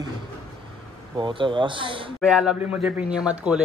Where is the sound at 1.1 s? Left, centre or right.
Centre.